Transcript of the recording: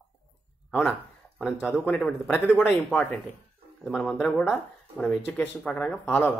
అవునా? మనం చదువుకునేటువంటిది ప్రతిదీ కూడా ఇంపార్టెంటే. అది మనం అందరం కూడా మనం ఎడ్యుకేషన్ ప్రకారంగా ఫాలో.